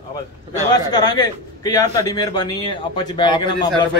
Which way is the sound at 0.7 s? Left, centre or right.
Centre.